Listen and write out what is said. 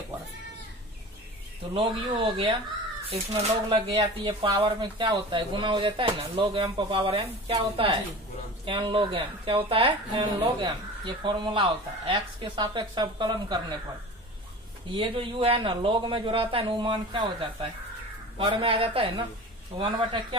पर। तो log u हो गया, इसमें log लग गया तो ये पावर में क्या होता है, गुना हो जाता है ना। Log m पर पावर n क्या होता है, n log m, क्या होता है, n log m। ये फॉर्मूला होता है x के सापेक्ष अवकलन करने पर। ये जो u है ना, log में जो रहता है ना, वो मान क्या हो जाता है, पर में आ जाता है ना, तो 1 बटा क्या।